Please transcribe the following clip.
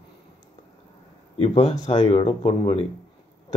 இப்போ சாயோட பொன்மொழி.